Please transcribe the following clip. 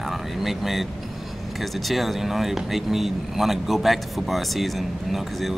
I don't know, it make me catch the chills, you know, it make me want to go back to football season, you know, because it